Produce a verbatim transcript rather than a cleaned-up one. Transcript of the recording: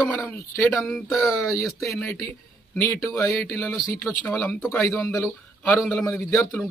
మనం స్టేట్ అంతా చేస్తే ఎన్ఐటి, నీటు, ఐఐటీలలో సీట్లు వచ్చిన వాళ్ళు అంత ఒక ఐదు వందలు ఆరు వందల మంది విద్యార్థులు.